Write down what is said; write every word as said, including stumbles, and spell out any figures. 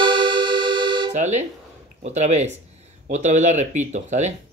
¿Sale? Otra vez, otra vez la repito, ¿sale?